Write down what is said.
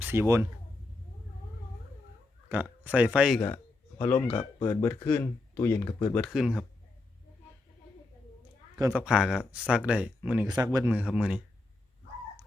4 โวลต์ ก็ใช้ไฟก็พัดลมก็เปิดเบิดคืน ตู้เย็นก็เปิดเบิดคืนครับ เครื่องซักผ้าก็ซักได้ มื้อนี้ก็ซักเบิดมื้อครับมื้อนี้